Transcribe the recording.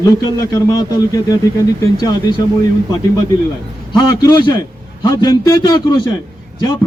लोकलला करमाळा तालुक्यात या ठिकाणी त्यांच्या आदेशामुळे येऊन पाठिंबा दिलेला आहे. हा आक्रोश आहे, हा जनतेचा आक्रोश आहे. ज्या